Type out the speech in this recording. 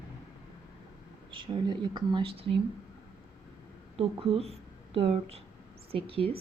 Şöyle yakınlaştırayım. 9, 4, 8.